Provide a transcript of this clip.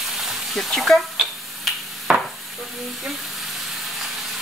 Перчиком. Черненьким.